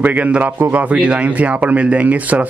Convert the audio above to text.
रुपए के अंदर आपको काफी डिजाइन यहाँ पर मिल जाएंगे इस तरह।